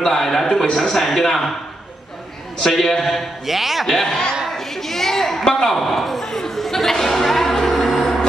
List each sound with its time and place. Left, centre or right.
0.0 s a man's voice: centre
2.7 s a man's voice: centre
3.4 s a man's voice: centre
3.8 s a man's voice: centre
4.1 s speech: left
4.6 s a sound: centre
5.4 s a man's voice: left
5.8 s a man's voice: centre
6.2 s a sound: centre
6.5 s music: centre
8.0 s a sound: left